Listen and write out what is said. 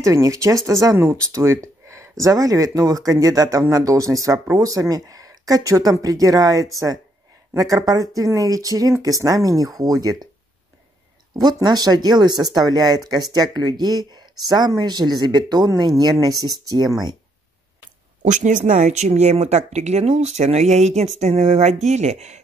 Часто занудствует, заваливает новых кандидатов на должность вопросами, к отчетам придирается, на корпоративные вечеринки с нами не ходит. Вот наш отдел и составляет костяк людей с самой железобетонной нервной системой. Уж не знаю, чем я ему так приглянулся, но я единственный в отделе,